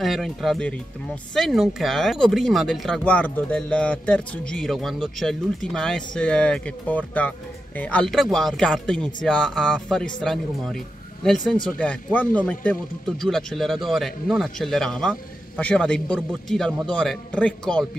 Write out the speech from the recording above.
Ero entrato in ritmo, se non che poco prima del traguardo del terzo giro, quando c'è l'ultima S che porta al traguardo, il kart inizia a fare strani rumori, nel senso che quando mettevo tutto giù l'acceleratore non accelerava, faceva dei borbotti dal motore, tre colpi.